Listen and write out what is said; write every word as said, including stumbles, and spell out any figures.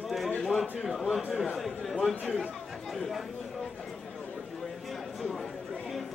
One, two, one, two, one, two, two. Two.